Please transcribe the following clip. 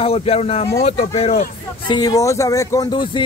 A golpear una moto, pero si vos sabés conducir.